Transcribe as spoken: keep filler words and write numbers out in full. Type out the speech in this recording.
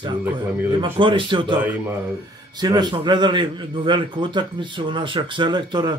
Ima koristi od toga. Da, ima. Sinoć smo gledali jednu veliku utakmicu našeg selektora.